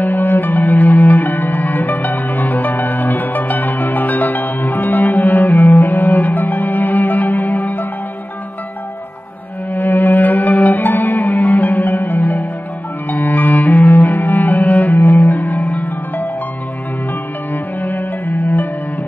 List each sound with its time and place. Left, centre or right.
0.0 s music: left
9.8 s music: left
13.1 s cello: left
15.3 s music: left
17.8 s music: left